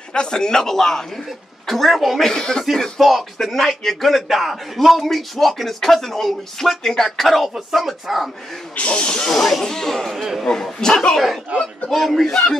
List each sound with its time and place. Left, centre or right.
0.1 s speech: left
1.7 s a man's voice: centre
2.3 s speech: left
3.0 s a man's voice: centre
8.7 s speech: left
9.0 s speech: left
9.3 s speech: centre
10.1 s a man's voice: centre
10.4 s speech: centre
11.9 s a man's voice: centre
12.3 s speech: left